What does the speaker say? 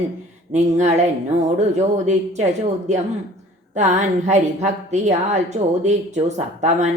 നിങ്ങളെന്നോടു ചോദിച്ച ചോദ്യം താൻ ഹരിഭക്തിയാൽ ചോദിച്ചു സത്തമൻ.